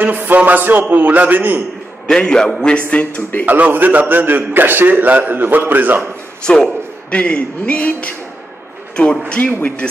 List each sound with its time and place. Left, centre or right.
0.0 s a sound: right
0.5 s a man's voice: right
2.0 s a man's voice: centre
3.2 s a man's voice: left
3.4 s a man's voice: right
6.4 s a man's voice: centre
7.1 s speech: left
9.4 s a man's voice: left